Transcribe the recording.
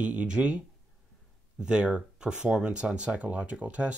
EEG, their performance on psychological tests.